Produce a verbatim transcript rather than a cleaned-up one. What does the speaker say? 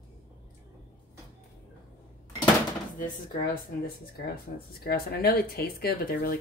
This is gross, and this is gross, and this is gross. And I know they taste good, but they're really